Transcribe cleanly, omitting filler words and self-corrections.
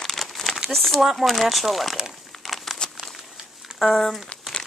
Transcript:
This is a lot more natural looking.